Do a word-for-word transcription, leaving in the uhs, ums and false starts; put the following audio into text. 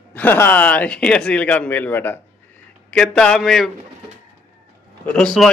हाँ, ये असील का मेल बैठा। कहता हमें रुसवा।